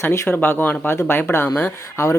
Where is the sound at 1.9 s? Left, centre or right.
Left.